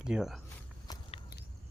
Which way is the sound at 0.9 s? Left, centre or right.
Centre.